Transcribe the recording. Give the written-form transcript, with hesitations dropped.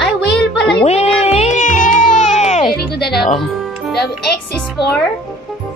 Ay, whale pala yung Whale! Very good, anak. Oh. The X is for?